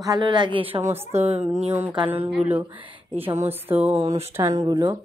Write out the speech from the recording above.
ভালো লাগে সমস্ত নিয়ম কানুনগুলো, এই সমস্ত অনুষ্ঠানগুলো।